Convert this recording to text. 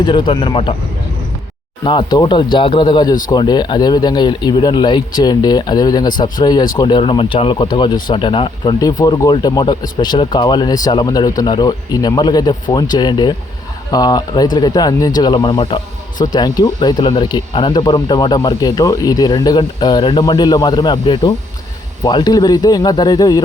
జరుగుతుందన్నమాట. నా తోటలు జాగ్రత్తగా చూసుకోండి. అదేవిధంగా ఈ వీడియోని లైక్ చేయండి. అదేవిధంగా సబ్స్క్రైబ్ చేసుకోండి. ఎవరైనా మన ఛానల్ కొత్తగా చూస్తుంటేనా. 24 gold tomato special కావాలనేసి చాలామంది అడుగుతున్నారు. ఈ నెంబర్లకైతే ఫోన్ చేయండి, రైతులకైతే అందించగలం అనమాట. So thank you రైతులందరికీ. అనంతపురం టమాటా మార్కెట్లో ఇది 2 మండీల్లో మాత్రమే అప్డేటు. క్వాలిటీలు పెరిగితే ఇంకా ధర అయితే ఈ.